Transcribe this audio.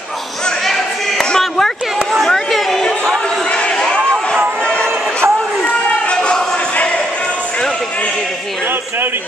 Come on, work it, work it. I don't think you can do the hands. Go, Cody.